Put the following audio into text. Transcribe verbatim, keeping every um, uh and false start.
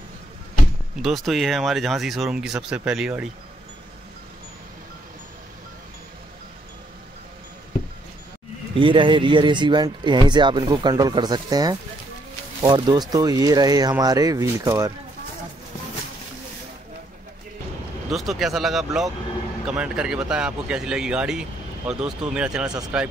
दोस्तों ये है हमारे झांसी शोरूम की सबसे पहली गाड़ी। ये रहे rear AC vent, यहीं से आप इनको कंट्रोल कर सकते हैं। और दोस्तों ये रहे हमारे व्हील कवर। दोस्तों कैसा लगा ब्लॉग कमेंट करके बताएं आपको कैसी लगी गाड़ी। और दोस्तों मेरा चैनल सब्सक्राइब।